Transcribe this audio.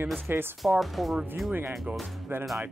In this case, far poorer viewing angles than an